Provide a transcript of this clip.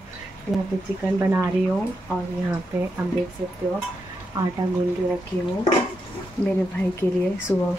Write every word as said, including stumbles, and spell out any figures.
यहाँ पे चिकन बना रही हूँ और यहाँ पे आप देख सकते हो आटा गूंद के रखी हूँ मेरे भाई के लिए सुबह।